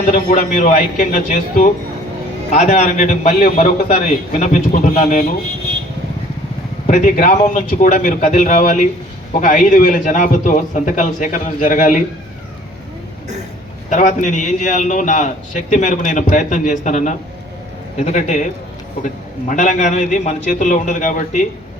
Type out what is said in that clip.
అందరం కూడా మీరు ఐక్యంగా చేస్తూ ఆదినారాయణ రెడ్డికి మళ్ళీ మరొకసారి విన్నపించుకుంటున్నాను నేను. ప్రతి గ్రామం నుంచి కూడా మీరు కదిలి రావాలి. ఒక 5,000 జనాభాతో సంతకాల సేకరణ జరగాలి. తర్వాత నేను ఏం చేయాలనో నా శక్తి మేరకు నేను ప్రయత్నం చేస్తానన్నా. ఎందుకంటే ఒక మండలంగా అనేది మన చేతుల్లో ఉండదు కాబట్టి.